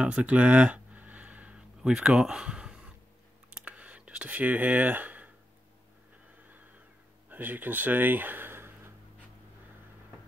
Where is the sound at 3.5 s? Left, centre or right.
Centre.